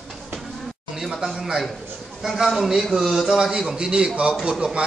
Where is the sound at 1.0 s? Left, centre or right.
Centre.